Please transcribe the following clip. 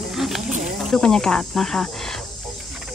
ดูบรรยากาศนะคะ